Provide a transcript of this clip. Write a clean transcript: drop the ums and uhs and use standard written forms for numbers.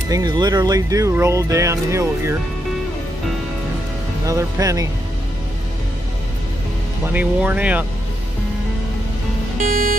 Things literally do roll downhill here. Another penny. Plenty worn out.